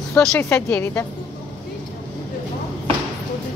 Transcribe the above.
169, да?